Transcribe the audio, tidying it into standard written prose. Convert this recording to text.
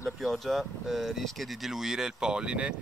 La pioggia rischia di diluire il polline.